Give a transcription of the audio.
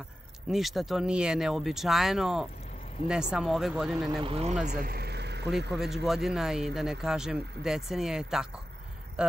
Ništa to nije neuobičajeno, ne samo ove godine, nego i unazad koliko već godina i da ne kažem decenija je tako.